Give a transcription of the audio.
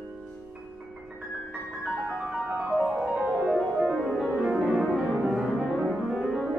(no speech)